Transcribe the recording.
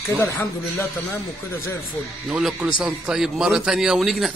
كده الحمد لله تمام وكده زي الفل. نقول لك كل سنة وانت طيب مرة تانية ونيجي.